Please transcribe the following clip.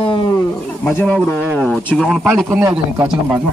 마지막으로 지금 오늘 빨리 끝내야 되니까 지금 마지막.